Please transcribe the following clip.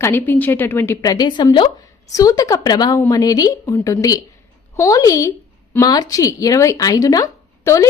కనిపించేటటువంటి ప్రదేశంలో సూతక ప్రభావం అనేది ఉంటుంది. హోలీ మార్చి 25న తొలి.